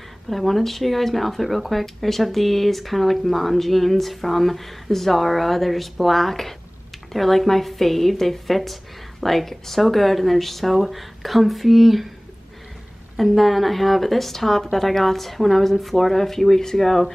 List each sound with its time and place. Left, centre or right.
0.3 s speech: centre
13.1 s speech: centre